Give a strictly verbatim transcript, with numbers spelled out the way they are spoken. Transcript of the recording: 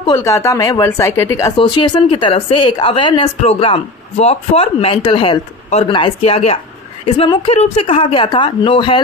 Kolkata में world psychiatric association की तरफ से एक awareness program Walk for Mental Health organise किया गया। इसमें मुख्य रूप से कहा गया था, नो हेल्थ।